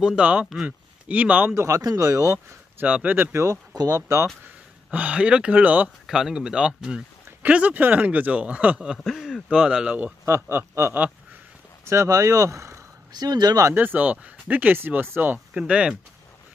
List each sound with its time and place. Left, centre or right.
0.0 s speech: centre
1.5 s speech: right
1.8 s speech: right
2.3 s speech: right
3.7 s speech: right
4.9 s speech: centre
6.0 s speech: centre
9.1 s a sound: centre
9.7 s speech: centre
10.2 s a man's voice: right
13.1 s speech: right
13.7 s speech: right
15.5 s speech: centre